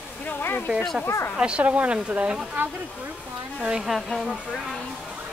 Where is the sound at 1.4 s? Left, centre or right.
Centre.